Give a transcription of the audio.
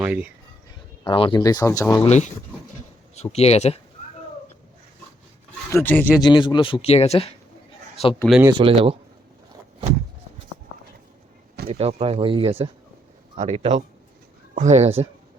মাইরি। আর আমার কিন্তু এই সব জামাগুলোই শুকিয়ে গেছে। তো যে যে জিনিসগুলো শুকিয়ে গেছে সব তুলে নিয়ে চলে যাব। এটাও প্রায় হয়েই গেছে, আর এটাও হয়ে গেছে।